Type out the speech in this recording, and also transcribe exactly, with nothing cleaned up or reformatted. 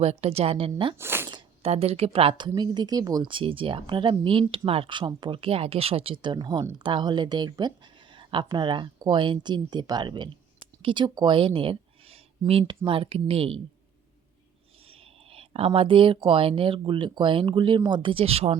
একটা জানেন না, তাদেরকে প্রাথমিক দিকে বলছি যে আপনারা মিন্ট মার্ক সম্পর্কে আগে সচেতন হন, তাহলে দেখবেন আপনারা কয়েন চিনতে পারবেন। কিছু কয়েনের মিন্ট মার্ক নেই। আমাদের কয়েনের গুলি কয়েনগুলির মধ্যে যে স্বর্ণ।